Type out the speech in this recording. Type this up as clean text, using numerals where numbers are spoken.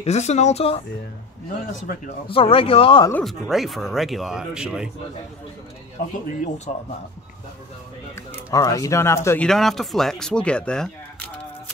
Is this an alt art? Yeah. No, that's a regular art. It's a regular art. It looks great for a regular art, actually. I've got the alt art of that. All right, you don't have to flex. We'll get there.